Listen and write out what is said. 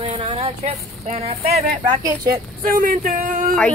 On a trip in our favorite rocket ship, zooming through. Are